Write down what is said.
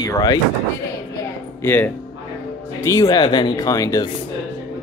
Right? It is, yes. Yeah. Do you have any kind of